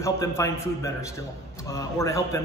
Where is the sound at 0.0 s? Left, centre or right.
Centre.